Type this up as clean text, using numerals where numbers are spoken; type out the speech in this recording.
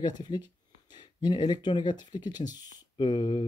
Negatiflik. Yine elektronegatiflik için.